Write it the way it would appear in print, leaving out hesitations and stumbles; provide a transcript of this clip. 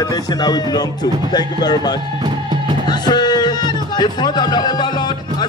Nation that we belong to. Thank you very much. So, in front of the overlord, as